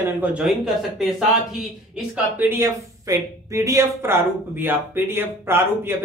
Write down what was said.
Channel को join कर सकते हैं। साथ ही इसका पीडीएफ प्रारूप भी आप पीडीएफ प्रारूप या।